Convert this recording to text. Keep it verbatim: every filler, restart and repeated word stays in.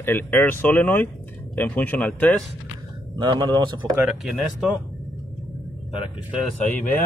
El Air Solenoid en Functional Test. Nada más nos vamos a enfocar aquí en esto para que ustedes ahí vean.